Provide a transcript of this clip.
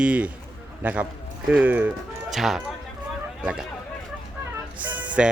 นะครับ คือฉาก แล้วก็ แส